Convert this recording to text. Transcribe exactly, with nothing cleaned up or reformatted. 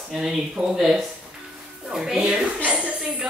And then you pull this No, through here. babe, that doesn't go.